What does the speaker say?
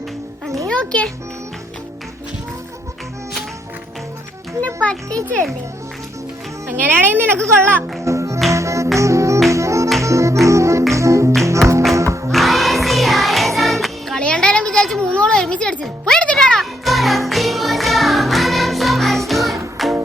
നീ ഓക്കെ, എന്നെ പറ്റിച്ചല്ലേ? അങ്ങനെയാണെങ്കിൽ നിനക്ക് കൊള്ളാം. കളിയണ്ടാലും വിചാരിച്ച് മൂന്നോളം ഒരുമിച്ച് അടിച്ചത്. പോയി എടുത്തിട്ടാടാ.